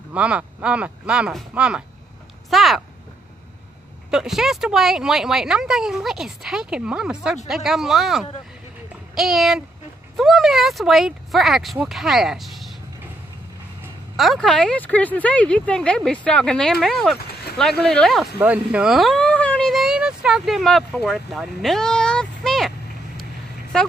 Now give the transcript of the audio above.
Mama, mama, mama, mama. So, she has to wait and wait and wait. And I'm thinking, what is taking mama so daggum long? And the woman has to wait for actual cash. Okay, it's Christmas Eve. You think they'd be stocking them up like little else. But no, honey, they ain't stocked them up for nothing. So